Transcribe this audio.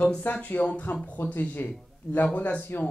Comme ça, tu es en train de protéger la relation.